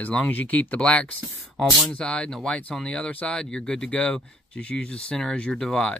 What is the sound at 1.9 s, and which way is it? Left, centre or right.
Speech, centre.